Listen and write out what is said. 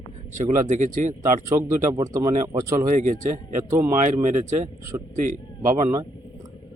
সেগুলা দেখেছি। তার চোখ দুটা বর্তমানে অচল হয়ে গেছে, এত মায়ের মেরেছে, সত্যি বাবার নয়।